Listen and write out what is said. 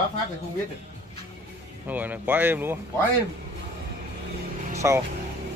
Phát thì không biết được. Rồi này quá êm đúng không? Quá êm. Sau.